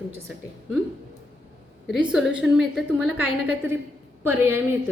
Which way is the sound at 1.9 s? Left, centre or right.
Centre.